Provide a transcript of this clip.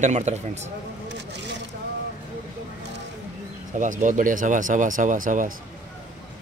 ಮಾಡ್ತಾರೆ ಫ್ರೆಂಡ್ಸ್. ಸಬಾಸ್, ಬಹುತ್ ಬಡಿಯಾ, ಸಬಾಸ್ ಸಬಾಸ್ ಸಬಾಸ್ ಸಬಾಸ್.